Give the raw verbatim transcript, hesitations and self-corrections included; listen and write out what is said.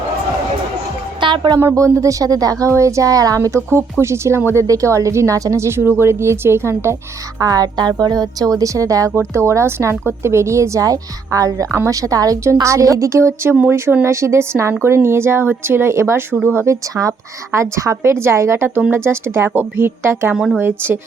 তারপর আমার বন্ধুদের সাথে দেখা হয়ে যায়, আর আমি তো খুব খুশি ছিলাম ওদের দেখে, অলরেডি নাচানাচি শুরু করে দিয়েছি ওইখানটায়। আর তারপরে হচ্ছে ওদের সাথে দেখা করতে ওরাও স্নান করতে বেরিয়ে যায়, আর আমার সাথে আরেকজন। আর এইদিকে হচ্ছে মূল সন্ন্যাসীদের স্নান করে নিয়ে যাওয়া হচ্ছিলো। এবার শুরু হবে ঝাঁপ, আর ঝাঁপের জায়গাটা তোমরা জাস্ট দেখো ভিড়টা কেমন হয়েছে।